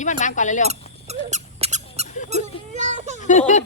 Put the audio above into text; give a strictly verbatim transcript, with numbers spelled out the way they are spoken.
ยิ้มหวานๆก่อนเร็วๆ